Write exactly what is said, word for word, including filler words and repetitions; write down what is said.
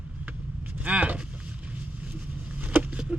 อ่า